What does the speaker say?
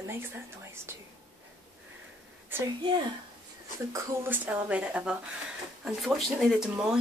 It makes that noise too. So yeah, it's the coolest elevator ever. Unfortunately, they're demolishing.